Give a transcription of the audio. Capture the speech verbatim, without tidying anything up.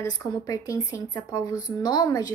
Como pertencentes a povos nômades.